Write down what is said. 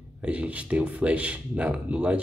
A gente tem o flash no ladinho.